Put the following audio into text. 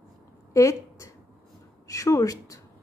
It short.